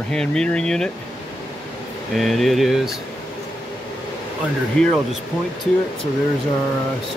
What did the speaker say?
Hand metering unit, and it is under here. I'll just point to it. So there's our